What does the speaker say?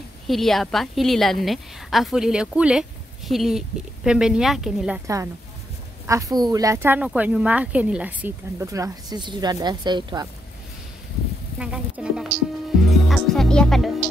Hili hapa, hili la nne, afu lile kule, hili pembeni yake ni la tano, afu la tano kwa nyuma yake ni la sita. Ndo sisi tuna darasa yetu hapa. Na ngazi tunaenda. Hii hapa ndo.